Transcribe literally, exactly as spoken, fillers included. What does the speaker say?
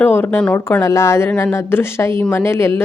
ಅವ್ರನ್ನ ನೋಡ್ಕೊಳಲ್ಲ. ಆದರೆ ನನ್ನ ಅದೃಷ್ಟ, ಈ ಮನೇಲಿ ಎಲ್ಲರೂ.